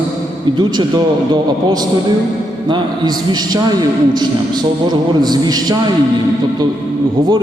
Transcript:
ідучи до апостолів, і звіщає учням. Слово Боже говорить, звіщає їм, тобто говорить.